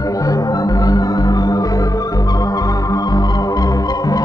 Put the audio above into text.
(no speech)